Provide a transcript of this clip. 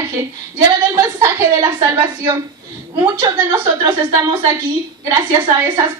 Lleven el mensaje de la salvación. Muchos de nosotros estamos aquí gracias a esas